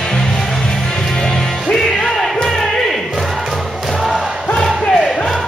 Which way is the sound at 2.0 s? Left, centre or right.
Centre.